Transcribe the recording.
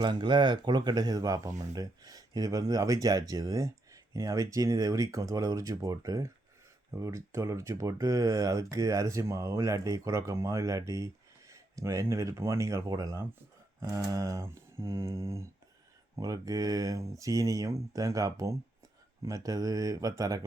கிழங்குல கொழுக்கட்டை செய்து பார்ப்போம்ண்டு. இது வந்து அவிச்சாச்சு. இது இனி அவிச்சு இதை உரிக்கும், தோலை உரித்து போட்டு, தோலை உரித்து போட்டு அதுக்கு அரிசி மாவு இல்லாட்டி குரக்க மாவு இல்லாட்டி என்ன விருப்பமாக நீங்கள் போடலாம். உங்களுக்கு சீனியும் தேங்காய்ப்பும் மற்றது வத்தரை.